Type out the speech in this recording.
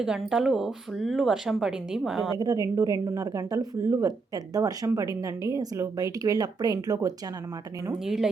గంటలు ఫుల్ వర్షం పడింది. మా దగ్గర 2-2.5 గంటలు ఫుల్ పెద్ద వర్షం పడిందండి. అసలు బయటికి వెళ్ళి అప్పుడే ఇంట్లోకి వచ్చాను అనమాట నేను. నీళ్ళు.